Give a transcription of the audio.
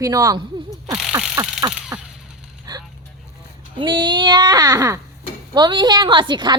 พี่น้อง เนี่ย บ่มีแฮงฮอดสิขัน